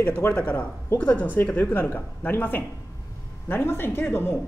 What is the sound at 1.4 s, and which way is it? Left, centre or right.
Speech, left.